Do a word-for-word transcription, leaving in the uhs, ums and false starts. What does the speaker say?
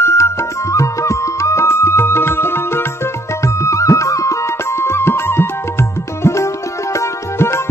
(no speech)